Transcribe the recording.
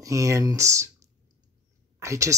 And I just